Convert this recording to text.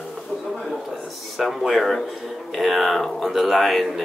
Somewhere on the line.